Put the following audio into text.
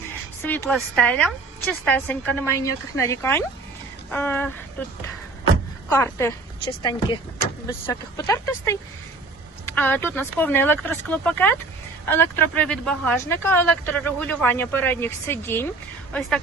Світла стеля, чистесенька, немає ніяких нарікань. Тут карти чистенькі, без всяких потертостей. Тут у нас повний електросклопакет, електропривід багажника, електрорегулювання передніх сидінь. Ось так.